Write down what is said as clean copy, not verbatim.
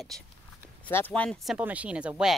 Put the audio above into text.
So that's one simple machine, is a wedge.